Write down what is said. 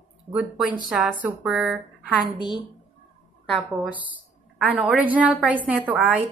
Good point siya. Super handy. Tapos, ano, original price nito ay